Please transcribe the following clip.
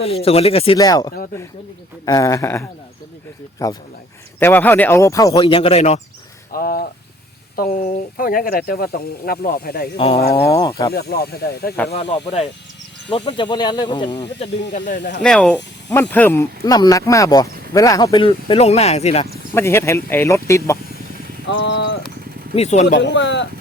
สงวนลิขสิทธิ์แล้ว แต่ว่าตัวนี้จดลิขสิทธิ์ อ่า จดลิขสิทธิ์ ครับ แต่ว่าเพลาเนี่ยเอาเพลาของอีหยังก็ได้เนาะ ต้องเพลาหยังก็ได้แต่ว่าต้องนับรอบให้ได้คือ อ๋อครับ ต้องเลือกรอบให้ได้ ถ้าเกิดว่ารอบบ่ได้รถมันจะบ่แล่นเลยมันจะดึงกันเลยนะครับ แล้วมันเพิ่มน้ำหนักมาบ่ เวลาเฮาไปลงนาจังซี่นะ มันสิเฮ็ดให้ไอ้รถติดบ่ มีส่วนบ่ พูดถึงว่า